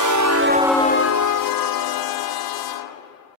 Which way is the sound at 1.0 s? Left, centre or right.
Left.